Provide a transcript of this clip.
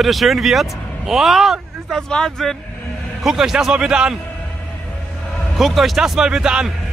Heute schön wird. Oh, ist das Wahnsinn. Guckt euch das mal bitte an. Guckt euch das mal bitte an.